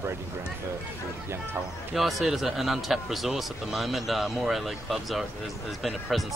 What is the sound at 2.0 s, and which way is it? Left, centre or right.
Speech, centre.